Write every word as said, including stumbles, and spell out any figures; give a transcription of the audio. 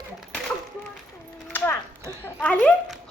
आली.